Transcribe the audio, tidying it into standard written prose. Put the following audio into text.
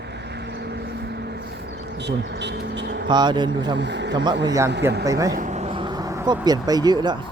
คุณ พาเดินดูธรรมอุทยานเปลี่ยนไปไหม ก็เปลี่ยนไปเยอะแล้ว